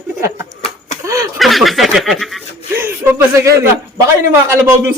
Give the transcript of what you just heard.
Pampasagan. Pampasagan eh. Baka yun yung mga kalabaw dun.